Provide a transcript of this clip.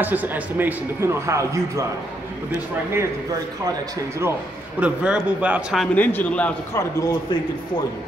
That's just an estimation, depending on how you drive. But this right here is the very car that changed it all. With a variable valve timing engine allows the car to do all the thinking for you.